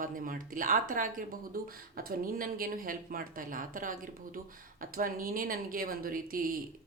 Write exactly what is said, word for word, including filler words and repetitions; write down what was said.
ಮಾಡ್ತಿಲ್ಲ, ಆ ಥರ ಆಗಿರಬಹುದು. ಅಥವಾ ನೀನು ನನಗೇನು ಹೆಲ್ಪ್ ಮಾಡ್ತಾ ಇಲ್ಲ, ಆ ಥರ ಆಗಿರಬಹುದು. ಅಥವಾ ನೀನೇ ನನಗೆ ಒಂದು ರೀತಿ.